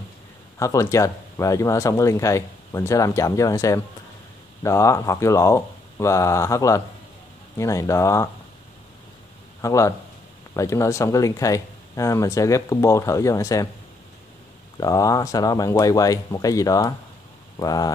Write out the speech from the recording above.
Hất lên trên và chúng ta xong cái linkage. Mình sẽ làm chậm cho bạn xem. Đó, thọt vô lỗ và hất lên như này đó, hất lên và chúng ta xong cái linkage. Mình sẽ ghép combo thử cho bạn xem. Đó, sau đó bạn quay quay một cái gì đó và.